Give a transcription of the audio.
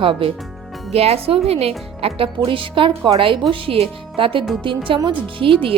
হবে। গ্যাস ওভেনে একটা পরিষ্কার কড়াই বসিয়ে তাতে 2-3 চামচ ঘি দিয়ে।